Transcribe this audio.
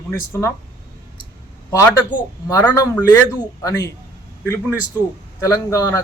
పిలుపునిస్తున్నాం. పాటకు మరణం లేదు అని పిలుపునిస్తూ తెలంగాణ.